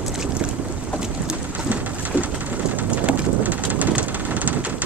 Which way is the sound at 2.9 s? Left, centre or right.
Right.